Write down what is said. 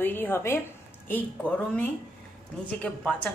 তৈরি হবে। এই গরমে নিজেকে বাঁচানো।